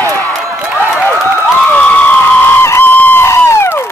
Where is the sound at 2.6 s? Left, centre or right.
Left.